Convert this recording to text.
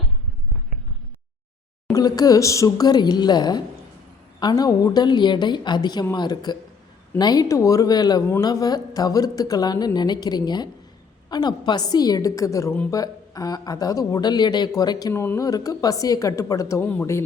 உங்களுக்கு சுகர் இல்லை, ஆனால் உடல் எடை அதிகமாக இருக்குது. நைட்டு ஒருவேளை உணவை தவிர்த்துக்கலான்னு நினைக்கிறீங்க, ஆனால் பசி எடுக்குது ரொம்ப. அதாவது உடல் எடையை குறைக்கணுன்னு இருக்குது, பசியை கட்டுப்படுத்தவும் முடியல.